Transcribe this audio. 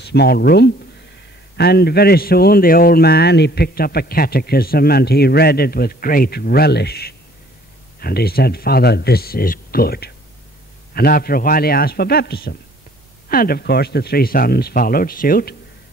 Small room. And very soon the old man, he picked up a catechism and he read it with great relish. And he said, "Father, this is good." And after a while he asked for baptism. And of course the three sons followed suit.